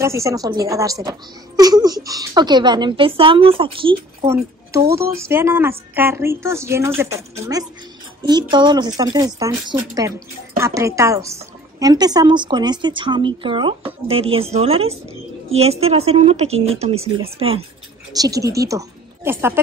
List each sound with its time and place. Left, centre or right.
0.0 s a woman's voice: centre